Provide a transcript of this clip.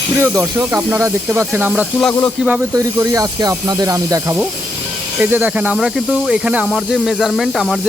প্রিয় দর্শক, আপনারা দেখতে পাচ্ছেন আমরা চুলাগুলো কিভাবে তৈরি করি আজকে আপনাদের আমি দেখাবো। এই যে দেখেন, আমরা কিন্তু এখানে আমার যে মেজারমেন্ট, আমার যে